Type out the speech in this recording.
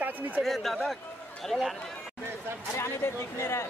अरे दादा, अरे आने दे, दिख नहीं रहा है।